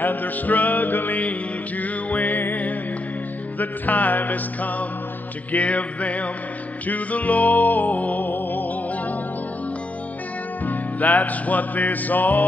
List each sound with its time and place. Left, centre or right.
0.0 s music: left
10.6 s music: left